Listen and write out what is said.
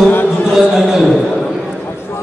Nikolay Angelov.